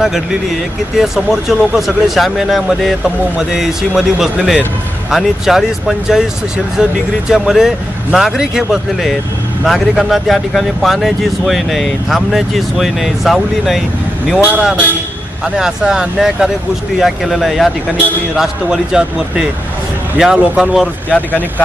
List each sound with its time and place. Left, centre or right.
0.0 s speech: centre
15.4 s a man's voice: centre
21.1 s speech: centre